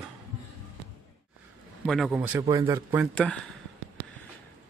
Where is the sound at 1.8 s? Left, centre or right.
Centre.